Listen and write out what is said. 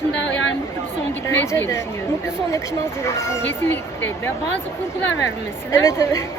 Yani mutlu bir son gitmez diye Bence de. düşünüyorum. Mutlu son yakışmaz diye düşünüyorum. Kesinlikle. Bazı kurgular var mesela. Evet.